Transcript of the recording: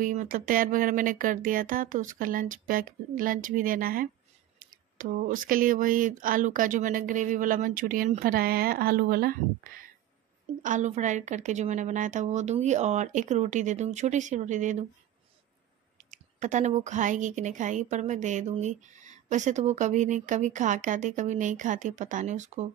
मतलब तैयार वगैरह मैंने कर दिया था, तो उसका लंच भी देना है। तो उसके लिए वही आलू का जो मैंने ग्रेवी वाला मंचूरियन बनाया है, आलू वाला, आलू फ्राई करके जो मैंने बनाया था वो दूंगी, और एक रोटी दे दूँगी, छोटी सी रोटी दे दूँगी। पता नहीं वो खाएगी कि नहीं खाएगी, पर मैं दे दूँगी। वैसे तो वो कभी नहीं, कभी खा के आती, कभी नहीं खाती, पता नहीं उसको।